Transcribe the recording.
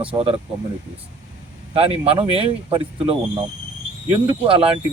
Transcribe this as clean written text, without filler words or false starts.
సోదర కమ్యూనిటీస్. కానీ మనం ఏ పరిస్థితిలో ఉన్నాం? ఎందుకు అలాంటి